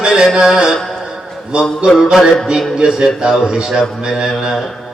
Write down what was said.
মেলে না, মঙ্গলবারের দিন গেছে তাও হিসাব মেলে না।